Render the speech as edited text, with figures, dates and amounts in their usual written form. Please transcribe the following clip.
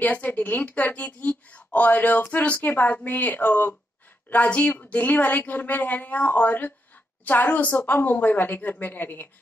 से डिलीट कर दी थी और फिर उसके बाद में राजीव दिल्ली वाले घर में रह रहे हैं और चारू असोपा मुंबई वाले घर में रह रही हैं।